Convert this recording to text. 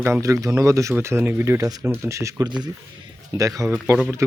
আন্তরিক ধন্যবাদ ও শুভেচ্ছা জানিয়ে ভিডিওটা আজকের মতন শেষ করতেছি। দেখা হবে পরবর্তী।